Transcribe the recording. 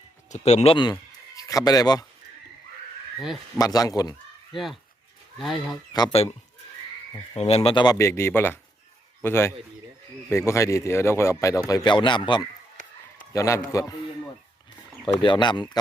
จะเติมลมขับไปได้บ่ เอ๊ะ บ้านสร้างกล เนี่ยได้ครับ ขับไปแม่นบ่แต่ว่าเบรกดีบ่ล่ะผู้ช่วย เบรกบ่ค่อยดีติเออเดี๋ยวค่อยเอาไปเดี๋ยวค่อยไปเอาน้ำพร้อมเดี๋ยวน้ำขวดค่อยไปเอาน้ำ